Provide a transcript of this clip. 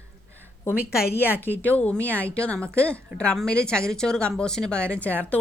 ഉമിക്കരിയാക്കിയിട്ടോ ഉമിയായിട്ടോ നമുക്ക് ഡ്രമ്മിൽ ചകിരിച്ചോറ് കമ്പോസ്റ്റിന് പകരം ചേർത്ത്.